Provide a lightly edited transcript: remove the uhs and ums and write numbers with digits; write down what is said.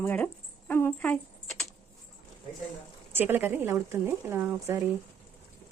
అమ్మగాడు. అమ్ము hi. చేపల curry ఇలా ఉడుకుతుంది. ఇలా ఒకసారి.